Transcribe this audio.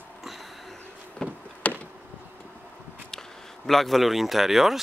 Black velour interior,